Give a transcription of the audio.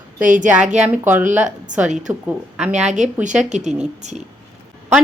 তো এই যে আগে আমি করলা, সরি থুকু, আমি আগে পুঁইশাক কেটে নিচ্ছি।